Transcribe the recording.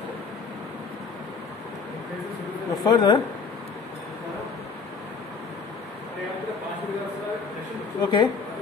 Now further, okay.